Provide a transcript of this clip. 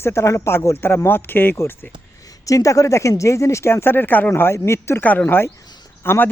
তারা হলো পাগল, তারা মদ খেয়েই করছে। চিন্তা করে দেখেন, যেই জিনিস ক্যান্সারের কারণ হয়, মৃত্যুর কারণ হয়, আমাদের।